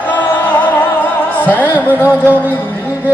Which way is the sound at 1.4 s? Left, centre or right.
Left.